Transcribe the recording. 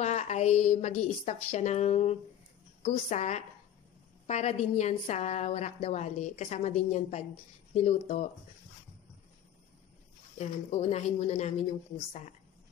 Ay magi-stop siya ng kusa para din yan sa warak dawali. Kasama din yan pag niluto. Yan, uunahin muna namin yung kusa.